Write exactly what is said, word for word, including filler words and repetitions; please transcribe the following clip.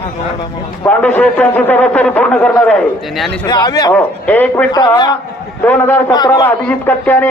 पांडू शेठ त्यांची जबाबदारी पूर्ण करणार आहे. ते ज्ञानेश्वर. हो, एक मिनिट. दोन हजार सतराला अभिजित कट्टे आणि.